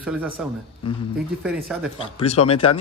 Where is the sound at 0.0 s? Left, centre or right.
Centre.